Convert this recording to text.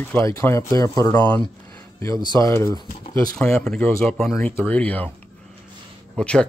Streetglide clamp there, put it on the other side of this clamp, and it goes up underneath the radio. We'll check